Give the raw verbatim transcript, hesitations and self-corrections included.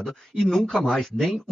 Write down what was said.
E nunca mais, nem.